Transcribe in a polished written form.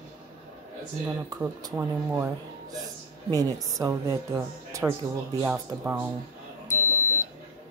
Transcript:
I'm going to cook 20 more minutes so that the turkey will be off the bone.